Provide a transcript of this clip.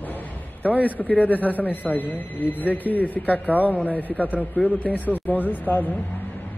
Então é isso que eu queria deixar essa mensagem, né? E dizer que ficar calmo, né, e ficar tranquilo tem seus bons resultados, né?